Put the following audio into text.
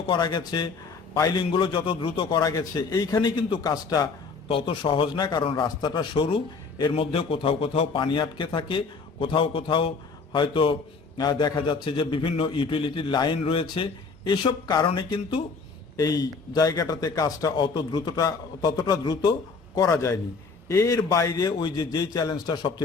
করা গেছে, পাইলিংগুলো যত দ্রুত করা গেছে, এইখানে কিন্তু কাজটা তত সহজ না, কারণ রাস্তাটা সরু, এর মধ্যে কোথাও কোথাও পানি আটকে থাকে, কোথাও কোথাও হয়তো দেখা যাচ্ছে যে বিভিন্ন ইউটিলিটির লাইন রয়েছে। এসব কারণে কিন্তু এই জায়গাটাতে কাজটা ততটা দ্রুত করা যায়নি। এর বাইরে ওই যে যেই চ্যালেঞ্জটা সবচেয়ে